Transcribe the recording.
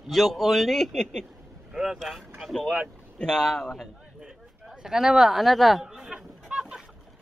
Joke only. Ako. Yeah. Saka na ba? Ano ta?